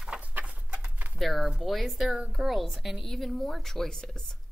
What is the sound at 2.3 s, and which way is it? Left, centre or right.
Speech, centre.